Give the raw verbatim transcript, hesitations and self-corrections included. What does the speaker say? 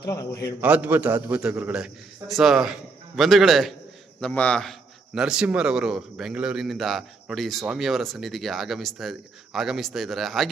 ನಾವು ಹೇಳ್ಬೋದು. ಅದ್ಭುತ, ಅದ್ಭುತ ಗುರುಗಳೇ. ಸೊ ಬಂಧುಗಳೇ, ನಮ್ಮ ನರಸಿಂಹರವರು ಬೆಂಗಳೂರಿನಿಂದ ನೋಡಿ ಸ್ವಾಮಿಯವರ ಸನ್ನಿಧಿಗೆ ಆಗಮಿಸ್ತಾ ಆಗಮಿಸ್ತಾ ಇದ್ದಾರೆ. ಹಾಗೆ.